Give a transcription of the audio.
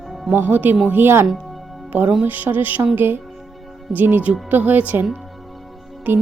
মহতি মহিয়ান পরমেশ্বরের সঙ্গে যিনি যুক্ত হয়েছেন, তিনি।